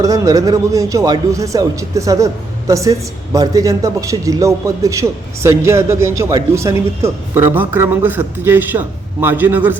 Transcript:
पंतप्रधान नरेंद्र मोदी यांच्या वाढदिवसाचे औचित्य साधत तसेच भारतीय जनता पक्ष जिल्हा उपाध्यक्ष संजय अदक यांच्या वाढदिवसानिमित्त प्रभाग क्रमांक 47च्या माजी नगर.